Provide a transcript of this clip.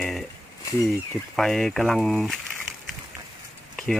ที่จุดไฟกำลัง เคี่ย